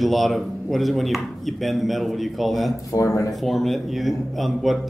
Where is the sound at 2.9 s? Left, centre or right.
Left.